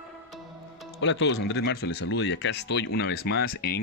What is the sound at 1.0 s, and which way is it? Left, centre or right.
Speech, left.